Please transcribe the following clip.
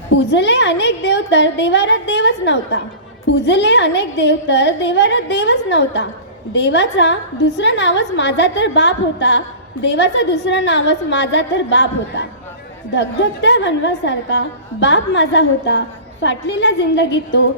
पूजले अनेक देव तर देवारात देवच नव्हता. पूजले अनेक देव तर देवारात देवच नव्हता. देवाचा दुसरं नावच माझा तर बाप होता. देवाचं दुसरं नावच माझा तर बाप होता. धगधगत्या वनवासारखा बाप माझा होता. फाटलेल्या जिंदगीत तो.